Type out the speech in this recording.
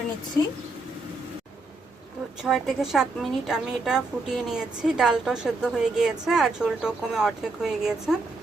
নিচ্ছি। তো 6 থেকে 7 মিনিট আমি এটা ফুটিয়ে নিয়েছি। ডালটাও সেদ্ধ হয়ে গিয়েছে আর ঝোলটাও কমে অর্ধেক হয়ে গিয়েছে।